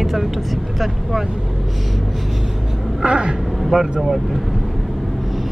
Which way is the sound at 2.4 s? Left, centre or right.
Centre.